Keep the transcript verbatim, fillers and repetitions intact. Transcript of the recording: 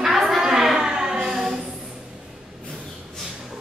Ask that man.